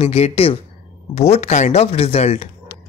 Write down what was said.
Negative, both kind of result.